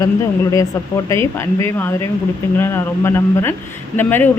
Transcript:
உங்களுடைய சப்போர்ட்டையும் அன்பையும் ஆதரவையும் கொடுப்பீங்களா நான் ரொம்ப நம்புகிறேன். இந்த மாதிரி.